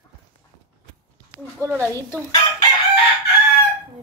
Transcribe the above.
Un coloradito.